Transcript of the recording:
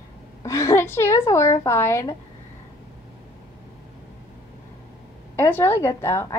She was horrified. It was really good though. I